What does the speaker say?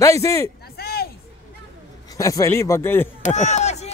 Daisy. La 6. Feliz porque ella.